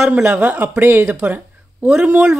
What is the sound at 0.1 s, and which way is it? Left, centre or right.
Speech, right.